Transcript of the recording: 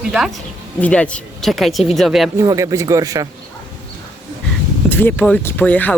Widać? Widać. Czekajcie, widzowie, nie mogę być gorsza. Dwie Polki pojechały.